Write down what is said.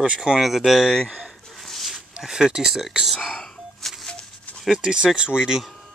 First coin of the day, 56. 56 Wheatie.